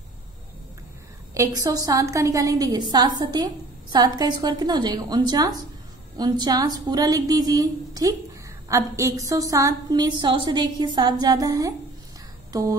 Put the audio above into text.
107 का निकालेंगे, देखिए 7 सते 7 का स्क्वायर कितना हो जाएगा 49, 49 पूरा लिख दीजिए। ठीक, अब 107 में 100 से देखिए 7 ज्यादा है तो